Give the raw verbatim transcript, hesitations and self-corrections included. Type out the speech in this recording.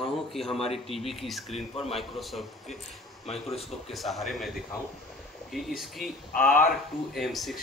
हूँ कि हमारी टीवी की स्क्रीन पर माइक्रोसॉफ्ट के माइक्रोस्कोप के सहारे मैं दिखाऊं कि इसकी are to M six.